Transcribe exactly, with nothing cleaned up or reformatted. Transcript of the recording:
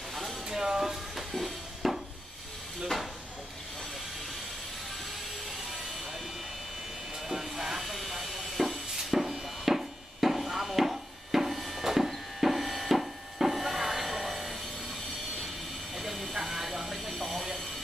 អាហ្នឹងវាលើក សាមមកហើយយើងមានកាក់អាចយកនេះតវា។